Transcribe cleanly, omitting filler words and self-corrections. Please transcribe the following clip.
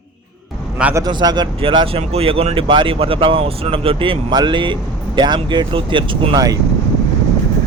నాగార్జున సాగర్ జలాశయంకు ఎగువ నుండి భారీ వరద ప్రవాహం వస్తుండటంతో మళ్ళీ డ్యామ్ గేట్లు తెరుచుకున్నాయి.